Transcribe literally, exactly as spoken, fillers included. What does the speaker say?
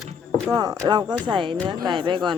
ก็เราก็ใส่เนื้อไก่ไปก่อน